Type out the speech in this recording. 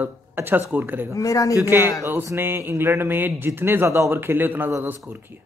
अच्छा स्कोर करेगा। मेरा नहीं क्योंकि उसने इंग्लैंड में जितने ज्यादा ओवर खेले उतना ज्यादा स्कोर किया।